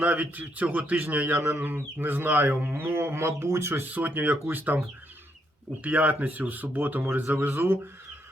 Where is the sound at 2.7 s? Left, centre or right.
Right.